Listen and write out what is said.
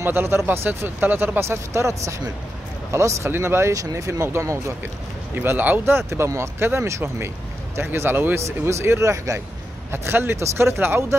3 4 ساعات في 3 4 ساعات في الطيارة تستحملهم. خلاص خلينا بقى إيه عشان نقفل الموضوع موضوع كده. يبقى العودة تبقى مؤكدة مش وهمية، تحجز على Wizz Air رايح جاي، هتخلي تذكره العودة.